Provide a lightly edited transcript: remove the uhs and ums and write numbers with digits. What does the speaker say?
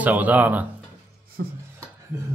Dana.